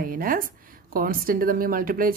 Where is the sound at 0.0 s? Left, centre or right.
Right.